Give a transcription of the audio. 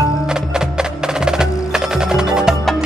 (no speech)